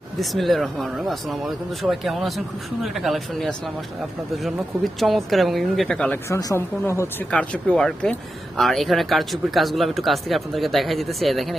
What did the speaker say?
বিসমিল্লাহির রহমানির রহিম। আসসালামু আলাইকুম। তো সবাই কেমন আছেন? খুব সুন্দর একটা কালেকশন নিয়ে আসলাম আপনাদের জন্য। খুবই চমৎকার এবং ইউনিক একটা কালেকশন, সম্পূর্ণ হচ্ছে কারচুপি ওয়ার্কে। আর এখানে কারচুপির কাজগুলো আমি একটু কাছ থেকে আপনাদেরকে দেখাই দিতেছি। এই দেখেন।